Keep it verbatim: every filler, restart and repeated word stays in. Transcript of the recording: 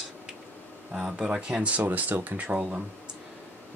Uh, but I can sort of still control them.